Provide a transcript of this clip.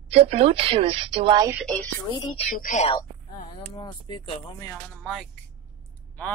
The Bluetooth device is ready to pair. I don't want a speaker, homie. I want a mic.